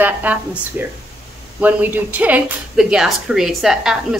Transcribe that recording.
That atmosphere. When we do TIG, the gas creates that atmosphere.